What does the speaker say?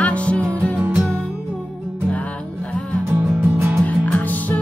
I should have known. I should.